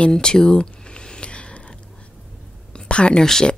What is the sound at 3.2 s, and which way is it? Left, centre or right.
Speech, centre.